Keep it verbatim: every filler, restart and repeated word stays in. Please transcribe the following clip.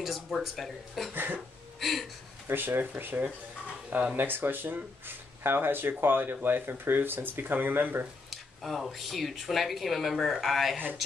Just works better. For sure, for sure. Um, next question. How has your quality of life improved since becoming a member? Oh, huge. When I became a member, I had